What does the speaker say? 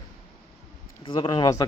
To zapraszam Was na